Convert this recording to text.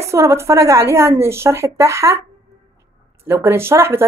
وأنا بتفرج عليها ان الشرح بتاعها لو كان اتشرح بطريقة.